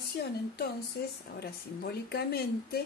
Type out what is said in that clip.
Entonces, ahora simbólicamente,